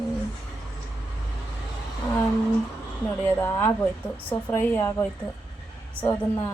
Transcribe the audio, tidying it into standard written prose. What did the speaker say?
ನೋಡಿ, ಅದು ಆಗೋಯ್ತು. ಸೊ ಫ್ರೈ ಆಗೋಯ್ತು. ಸೊ ಅದನ್ನು.